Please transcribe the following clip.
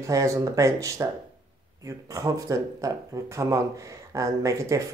Players on the bench that you're confident that will come on and make a difference?